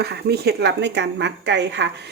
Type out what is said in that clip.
ค่ะ มีเคล็ดลับในการหมักไก่ค่ะ